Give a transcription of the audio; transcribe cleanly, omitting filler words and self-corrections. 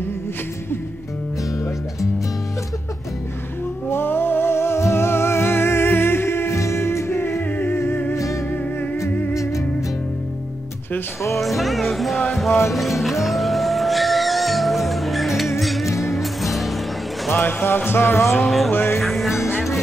Like that. Why 'Tis for you that my heart is yearning. My thoughts are always.